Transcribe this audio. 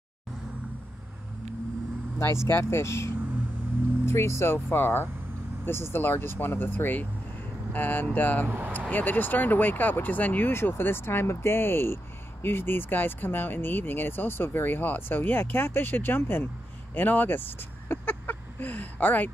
Nice catfish. Three so far. This is the largest one of the three. And yeah, they're just starting to wake up, which is unusual for this time of day. Usually these guys come out in the evening, and it's also very hot. So yeah, catfish are jumping in August. All right.